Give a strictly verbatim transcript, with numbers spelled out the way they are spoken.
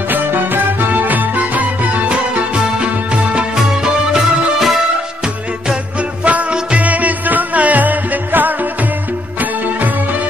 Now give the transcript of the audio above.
ښکلې د ګل پاڼو دي، زړونه یې د کاڼو دي.